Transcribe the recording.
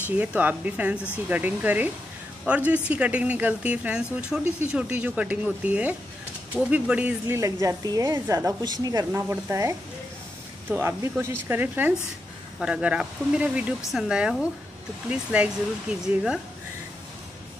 है। तो आप भी फ्रेंड्स इसकी कटिंग करें। और जो इसकी कटिंग निकलती है फ्रेंड्स, वो छोटी सी छोटी जो कटिंग होती है वो भी बड़ी इजीली लग जाती है, ज़्यादा कुछ नहीं करना पड़ता है। तो आप भी कोशिश करें फ्रेंड्स। और अगर आपको मेरा वीडियो पसंद आया हो तो प्लीज़ लाइक ज़रूर कीजिएगा।